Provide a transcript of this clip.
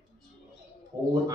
4.